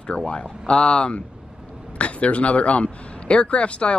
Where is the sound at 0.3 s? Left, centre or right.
Left.